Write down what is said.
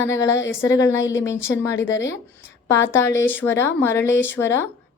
ಹೆಸರುಗಳನ್ನ ಇಲ್ಲಿ ಮೆನ್ಷನ್ ಮಾಡಿದ್ದಾರೆ. ಪಾತಾಳೇಶ್ವರ, ಮರಳೇಶ್ವರ.